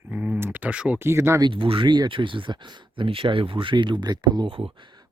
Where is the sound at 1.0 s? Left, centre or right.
Right.